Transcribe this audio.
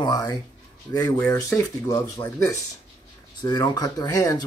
Why they wear safety gloves like this, so they don't cut their hands.